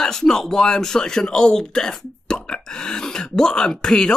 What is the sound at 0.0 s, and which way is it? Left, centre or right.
Speech, centre.